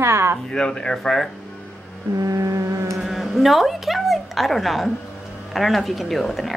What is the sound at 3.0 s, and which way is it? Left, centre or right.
A woman's voice, centre.